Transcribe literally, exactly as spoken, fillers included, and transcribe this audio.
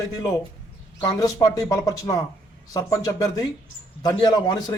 పంచాయతీలో కాంగ్రెస్ పార్టీ బలపరిచిన సర్పంచ్ అభ్యర్థి దండ్యాల వాణిశ్రీ.